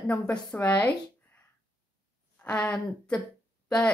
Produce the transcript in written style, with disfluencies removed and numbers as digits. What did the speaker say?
Number 3, the